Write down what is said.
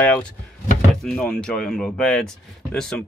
Out with non-joinable beds. There's some